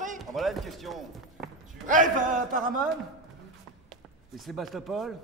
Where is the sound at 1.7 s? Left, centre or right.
Right.